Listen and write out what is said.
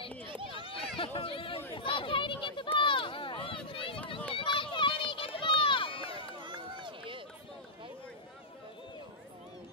Come on, Katie, get the ball! Come on, Katie, get the ball! She is.